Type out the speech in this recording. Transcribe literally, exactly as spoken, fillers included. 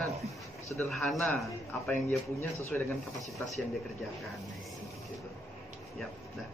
Sederhana, apa yang dia punya sesuai dengan kapasitas yang dia kerjakan. Gitu. Ya, dah.